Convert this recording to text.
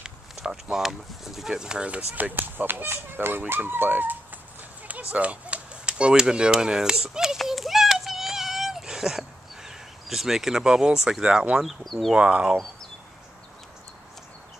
Talked Mom into getting her this big bubbles. That way we can play. So what we've been doing is just making the bubbles like that one. Wow.